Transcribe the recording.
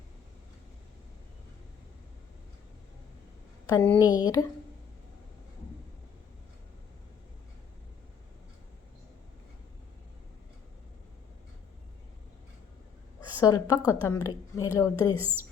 ಪನ್ನೀರ್, ಸ್ವಲ್ಪ ಕೊತ್ತಂಬರಿ ಮೇಲೆ ಉದುರಿಸಿ.